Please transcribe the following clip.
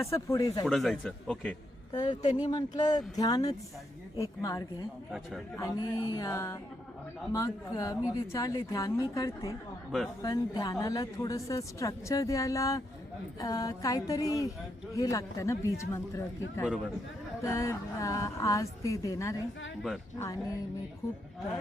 कसं पुढे जायचं? पुढे जायचं, ओके. तर त्यांनी म्हटलं ध्यानच एक मार्ग आहे. आणि मग मी विचारले, ध्यान मी करते, पण ध्यानाला थोडंसं स्ट्रक्चर द्यायला काहीतरी हे लागतं ना, बीज मंत्र की काय. तर आज ते देणार आहे. आणि मी खूप